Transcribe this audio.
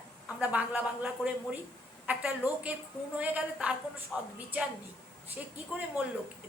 আমরা বাংলা বাংলা করে মরি। একটা লোকের খুন হয়ে গেলে তার কোনো সৎ বিচার নেই, সে কি করে মরল?